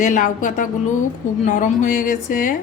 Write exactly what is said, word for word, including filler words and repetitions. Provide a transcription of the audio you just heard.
লাউ পাতাগুলো খুব নরম হয়ে গেছে।